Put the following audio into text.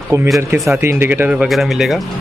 आपको मिरर के साथ ही इंडिकेटर वगैरह मिलेगा।